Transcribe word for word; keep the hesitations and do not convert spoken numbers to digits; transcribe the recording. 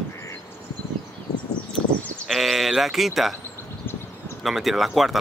Eh, la quinta, no mentira, la cuarta.